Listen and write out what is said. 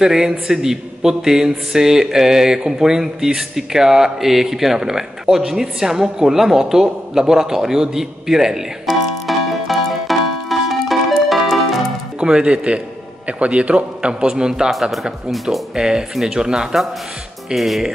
Differenze di potenze, componentistica e chi più ne ha più ne metta. Oggi iniziamo con la moto laboratorio di Pirelli. Come vedete è qua dietro, è un po' smontata perché appunto è fine giornata e